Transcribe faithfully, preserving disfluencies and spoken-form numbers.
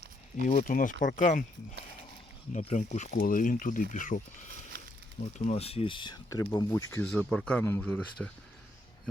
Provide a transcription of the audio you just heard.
І от у нас паркан напрямку школи, він туди пішов. От у нас є три бамбучки за парканом вже росте.